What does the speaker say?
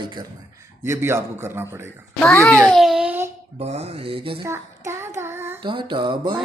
करना है, ये भी आपको करना पड़ेगा। अभी अभी आए। बाय, कैसे? टाटा। Tata bye.